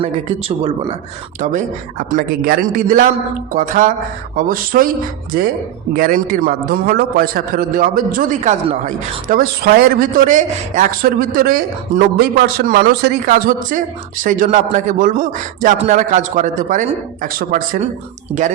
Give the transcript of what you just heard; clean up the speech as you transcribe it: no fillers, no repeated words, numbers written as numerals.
আপনাকে কিচ্ছু বলবো না, তবে আপনাকে গ্যারেন্টি দিলাম, কথা অবশ্যই যে গ্যারেন্টির মাধ্যম হলো পয়সা ফেরত দেওয়া হবে যদি কাজ না হয়। তবে 100-এর ভিতরে 100-র ভিতরে 90% মানুষেরই কাজ হচ্ছে, সেই জন্য আপনাকে বলবো যে আপনারা কাজ করাতে পারেন, 100% গ্যারেন্টি।